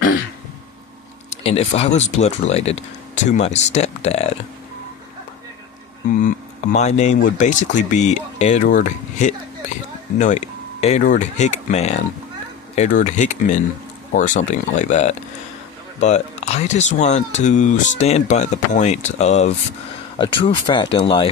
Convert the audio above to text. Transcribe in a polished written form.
And if I was blood related to my stepdad, my name would basically be Edward Hickman, or something like that. But I just want to stand by the point of a true fact in life.